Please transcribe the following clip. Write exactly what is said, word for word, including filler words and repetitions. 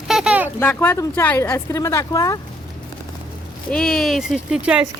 दाखवा तुमच्या आईस्क्रीम दाखवा. ए, सृष्टीची आईस्क्रीम.